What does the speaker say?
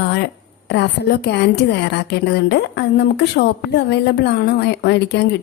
Raffaello candy തയ്യാറാക്കേണ്ടതുണ്ട്. അത് നമുക്ക് ഷോപ്പിൽ അവൈലബിൾ ആണ്, മേടിക്കാൻ കിട്ടും.